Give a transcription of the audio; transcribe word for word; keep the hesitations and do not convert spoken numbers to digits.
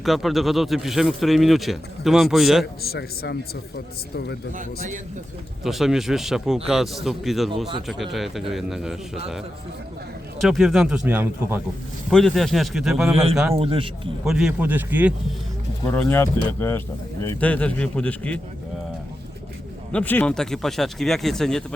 Kapel do hodowcy piszemy w której minucie. Tu mam po ile? Trzech, trzech samców od stówy do dwustu. To są już wyższa półka od stówki do dwustu. Czekaj, czekaj, tego jednego jeszcze, tak. Czy opierdantus miałem od chłopaków. Po ile te jaśniaczki? To pana Marka? Pół dyszki. Po dwie i pół dyszki. Koroniaty też tam. Dwie i Te też dwie pół dyszki. Tak. No przy... Mam takie pasiaczki. W jakiej cenie? To